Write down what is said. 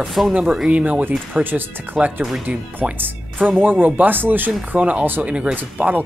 Phone number or email with each purchase to collect or redeem points. For a more robust solution, Corona also integrates with bottle.